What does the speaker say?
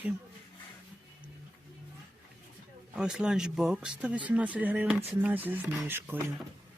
Ось ланчбокс 118 гривень, ціна зі знижкою.